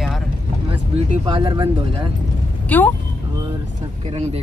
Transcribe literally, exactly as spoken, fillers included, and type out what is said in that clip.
यार। बस beauty parlour बंद हो जाए। क्यों? और सबके रंग देख।